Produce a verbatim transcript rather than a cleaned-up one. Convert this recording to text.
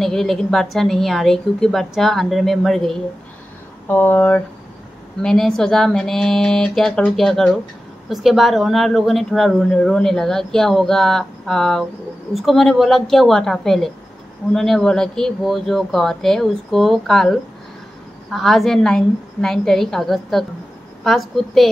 के लिए, लेकिन बच्चा नहीं आ रही क्योंकि बच्चा अंदर में मर गई है। और मैंने सोचा मैंने क्या करूँ क्या करूँ। उसके बाद ओनर लोगों ने थोड़ा रोने रोने लगा, क्या होगा। आ, उसको मैंने बोला क्या हुआ था पहले, उन्होंने बोला कि वो जो गॉट है उसको कल, आज है नाइन नाइन तारीख अगस्त तक पांच कुत्ते।